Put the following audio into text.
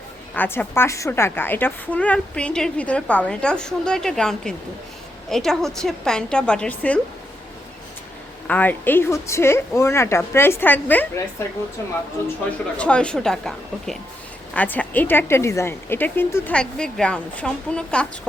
আচ্ছা, 500 টাকা। এটা ফ্লোরাল প্রিন্টের ভিতরে পাবেন। এটাও সুন্দর একটা গ্রাউন্ড কিন্তু। এটা হচ্ছে প্যান্টটা বাটার সিল্ক, আর এই হচ্ছে ওড়নাটা। প্রাইস থাকবে? প্রাইস থাকবে হচ্ছে মাত্র 600 টাকা। 600 টাকা, ওকে। আচ্ছা, এটা একটা ডিজাইন, এটা কিন্তু থাকবে গ্রাউন্ড, সম্পূর্ণ কাজ।